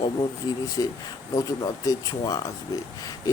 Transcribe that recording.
Common জিনিসে নতুনত্বের ছোঁয়া আসবে।